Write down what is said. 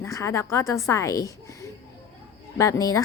นะคะดาวก็จะใส่ แบบนี้นะคะ